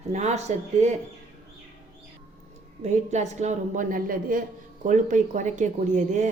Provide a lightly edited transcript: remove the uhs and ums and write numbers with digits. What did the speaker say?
நார் சத்து, வெயிட் லாஸ்க்கெலாம் ரொம்ப நல்லது, கொழுப்பை குறைக்கக்கூடியது.